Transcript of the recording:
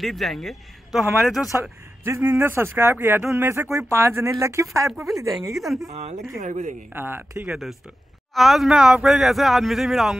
जाएंगे तो हमारे जो जिसने सब्सक्राइब किया तो उनमें से कोई 5 जने लकी 5 को भी ले जाएंगे कि? हाँ, लकी 5 को देंगे। हाँ ठीक है दोस्तों, आज मैं आपको एक ऐसे आदमी से मिलाऊंगा।